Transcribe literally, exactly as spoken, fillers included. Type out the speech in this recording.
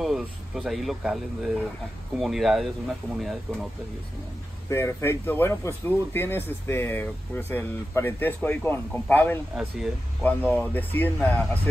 Pues ahí locales, de comunidades, unas comunidades con otras y eso, ¿no? Perfecto. Bueno, pues tú tienes este, pues el parentesco ahí con, con Pavel. Así es. Cuando deciden hacer